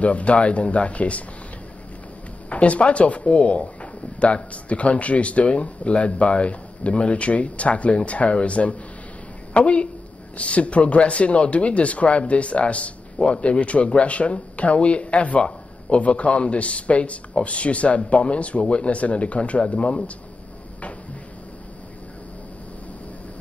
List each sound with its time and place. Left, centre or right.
0.0 s speech: left
2.5 s a woman's voice: left